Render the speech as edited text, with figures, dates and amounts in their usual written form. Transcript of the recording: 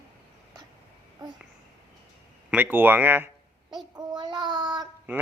ไม่กลัวไง ไม่กลัวหรอก